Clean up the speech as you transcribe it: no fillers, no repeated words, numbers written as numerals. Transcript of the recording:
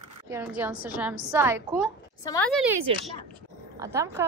Первым делом сажаем Сайку. Сама залезешь? Да. А там